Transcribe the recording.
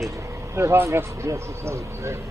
They're hung up against this other trailer.